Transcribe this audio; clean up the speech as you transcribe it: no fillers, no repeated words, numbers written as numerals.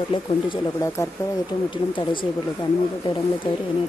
கொண்டு செல்லக்கூடாது. கற்பூரம் ஏற்ற முற்றிலும் தடை செய்யப்பட்டுள்ளது. அனுமதிக்கப்பட்ட இடங்களை தவிர ஏனைய.